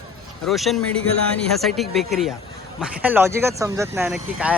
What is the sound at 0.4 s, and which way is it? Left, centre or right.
A man's voice, centre.